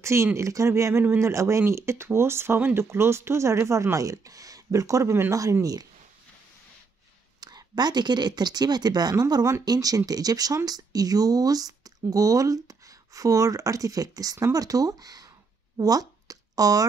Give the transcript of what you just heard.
الطين اللي كانوا بيعملوا منه الأواني؟ It was found close to the river Nile، بالقرب من نهر النيل. بعد كده الترتيب هتبقى number 1، ancient Egyptians used gold for artifacts. Number 2، what are